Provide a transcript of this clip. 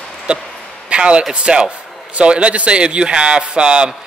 The pallet itself. So let's just say if you have